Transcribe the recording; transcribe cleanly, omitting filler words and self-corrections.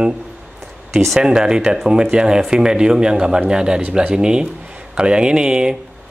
Desain dari dead pomade yang heavy medium yang gambarnya ada di sebelah sini. Kalau yang ini